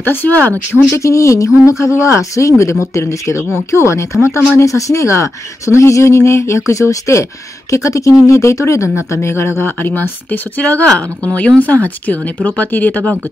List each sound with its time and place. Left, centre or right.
0.0 s a woman's voice: left
0.9 s speech: left
3.7 s speech: left
4.6 s speech: left
8.9 s speech: left
9.6 s speech: left
10.3 s a woman's voice: left